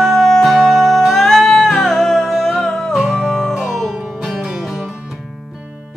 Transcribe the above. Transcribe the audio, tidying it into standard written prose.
(no speech)